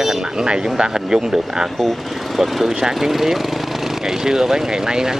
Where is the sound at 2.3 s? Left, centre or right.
Centre.